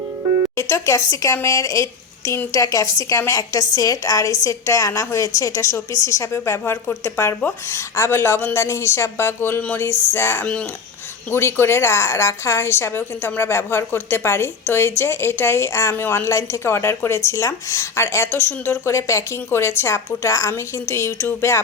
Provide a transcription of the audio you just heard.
এই তো ক্যাপসিকামের এই তিনটা ক্যাপসিকামে একটা সেট, আর এই সেটটায় আনা হয়েছে। এটা শোপিস হিসাবেও ব্যবহার করতে পারবো, আবার লবণদানি হিসাব বা গোলমরিচ গুঁড়ি করে রাখা হিসাবেও কিন্তু আমরা ব্যবহার করতে পারি। তো এই যে এটাই আমি অনলাইন থেকে অর্ডার করেছিলাম, আর এত সুন্দর করে প্যাকিং করেছে আপুটা। আমি কিন্তু ইউটিউবে।